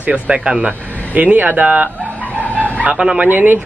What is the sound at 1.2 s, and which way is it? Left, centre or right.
Speech, right.